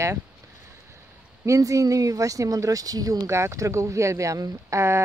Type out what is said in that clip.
Między innymi właśnie mądrości Junga, którego uwielbiam.